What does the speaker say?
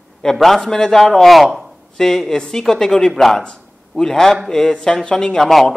A branch manager of, say, a C category branch will have a sanctioning amount.